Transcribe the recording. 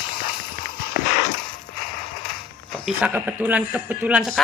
Kok bisa kebetulan-kebetulan sekali.